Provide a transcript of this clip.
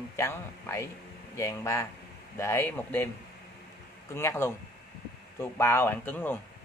Trắng 7, vàng 3, để một đêm cứng ngắc luôn, tôi bao bạn cứng luôn.